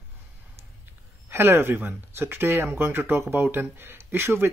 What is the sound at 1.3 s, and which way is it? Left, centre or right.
Speech, right.